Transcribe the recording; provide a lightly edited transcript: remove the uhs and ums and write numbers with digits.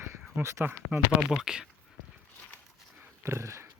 Густа на два боки. Бррр.